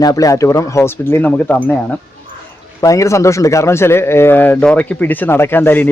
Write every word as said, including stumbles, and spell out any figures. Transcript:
ആപ്പിളി ആറ്റുപുറം ഹോസ്പിറ്റലിൽ നമുക്ക് തന്നെയാണ്. ഭയങ്കര സന്തോഷമുണ്ട്. കാരണം വെച്ചാൽ ഡോറയ്ക്ക് പിടിച്ച് നടക്കാൻ എന്തായാലും ഇനി.